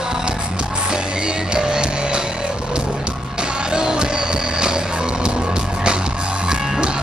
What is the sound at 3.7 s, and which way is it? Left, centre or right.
Music, right.